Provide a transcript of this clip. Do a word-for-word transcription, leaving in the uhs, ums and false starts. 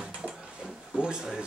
Wo ist